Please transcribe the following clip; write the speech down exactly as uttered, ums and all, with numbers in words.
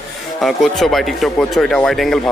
করছো বা টিকটক করছো, এটা ওয়াইড অ্যাঙ্গেল।